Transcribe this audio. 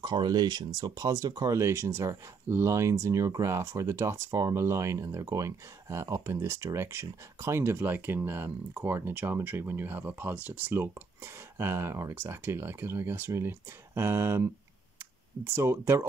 Correlations. So positive correlations are lines in your graph where the dots form a line and they're going up in this direction, kind of like in coordinate geometry when you have a positive slope, or exactly like it, I guess, really. So they're